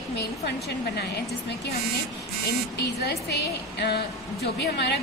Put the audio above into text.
Main function बनाया है जिसमें कि हमने इंटीजर से जो भी हमारा।